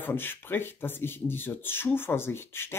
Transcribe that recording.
Davon spricht, dass ich in dieser Zuversicht